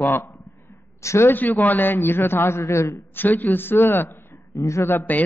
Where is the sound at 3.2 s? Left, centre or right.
Left.